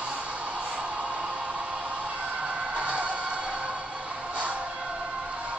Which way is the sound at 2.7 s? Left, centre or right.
Right.